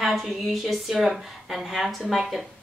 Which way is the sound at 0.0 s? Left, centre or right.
Centre.